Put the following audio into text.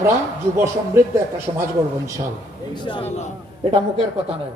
আমরা যুব সমৃদ্ধ একটা সমাজ গড়ব ইনশাআল্লাহ। এটা মুখের কথা নয়।